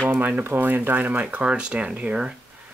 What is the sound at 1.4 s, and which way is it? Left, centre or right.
Speech, centre.